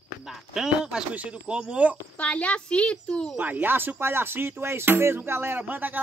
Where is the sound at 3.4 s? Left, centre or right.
Right.